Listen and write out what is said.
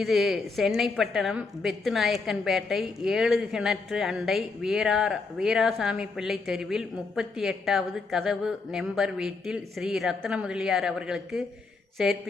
இது சென்னை பட்டணம் பெத்துநாயக்கன்பேட்டை 7 கிணற்று அண்டை வீராசாமி பிள்ளை தெருவில் 38வது கதவு நெம்பர் வீட்டில் ஸ்ரீ ரத்ன முதலியார் அவர்களுக்கு.